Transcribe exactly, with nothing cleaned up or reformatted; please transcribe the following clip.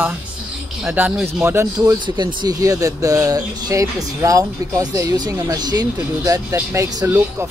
Are done with modern tools. You can see here that the shape is round because they're using a machine to do that. That makes a look of